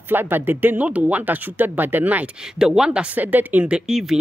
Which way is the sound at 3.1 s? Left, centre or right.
Right.